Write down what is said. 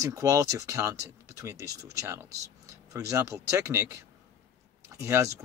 In quality of content between these two channels. For example, Technic, he has